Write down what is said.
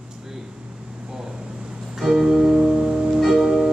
3, 4.